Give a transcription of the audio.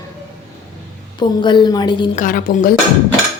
ಪೊಂಗಲ್ ಮಾಡಿದ್ದೀನಿ, ಖಾರ ಪೊಂಗಲ್.